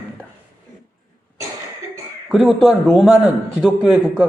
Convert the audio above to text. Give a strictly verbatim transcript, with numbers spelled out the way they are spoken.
그리고 또한 로마는 기독교의 국가가.